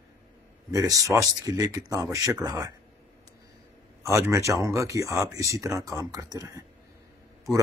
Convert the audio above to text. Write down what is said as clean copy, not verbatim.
मेरे स्वास्थ्य के लिए कितना आवश्यक रहा है। आज मैं चाहूंगा कि आप इसी तरह काम करते रहें। पूरा।